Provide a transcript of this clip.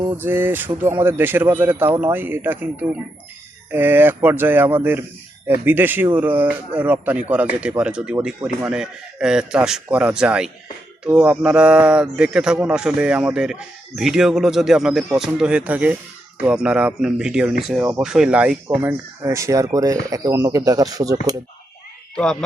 যে শুধু আমাদের দেশের বাজারে তাও নয়, এটা কিন্তু এক পর্যায়ে আমাদের বিদেশিও রপ্তানি করা যেতে পারে যদি অধিক পরিমাণে চাষ করা যায়। তো আপনারা দেখতে থাকুন। আসলে আমাদের ভিডিওগুলো যদি আপনাদের পছন্দ হয়ে থাকে তো আপনারা আপনার ভিডিওর নিচে অবশ্যই like, comment, share করে একে অন্যকে দেখার সুযোগ করে। তো আপনার।